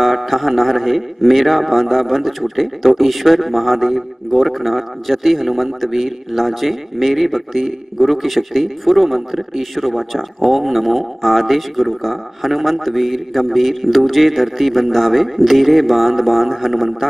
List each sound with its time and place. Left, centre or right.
0.0 s a man's voice: centre